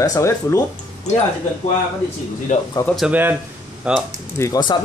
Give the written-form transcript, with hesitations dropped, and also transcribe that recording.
S6S Plus. Quý hàng chỉ cần qua các địa chỉ của di động cao cấp.vn. Đó, thì có sẵn.